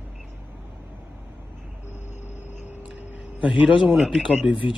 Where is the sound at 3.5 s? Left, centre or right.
Centre.